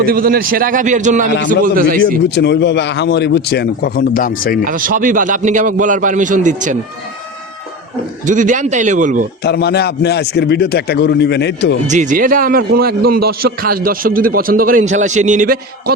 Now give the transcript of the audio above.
প্রতিবেদনের সেরা গাভী, এর জন্য আমি কিছু বলতে চাইছি। বুঝছেন, ওইভাবে আহামরি বুঝছেন কখনো দাম চাইনি। আচ্ছা সবই বাদ, আপনি কি আমাকে বলার পারমিশন দিচ্ছেন? যদি দেন তাইলে বলবো। তার মানে আপনি আজকের ভিডিওতে একটা গরু নিবেন, এই তো? জি জি, এটা আমার কোনো একদম দর্শক, খাস দর্শক যদি পছন্দ করে ইনশাল্লাহ সে নিয়ে নিবে।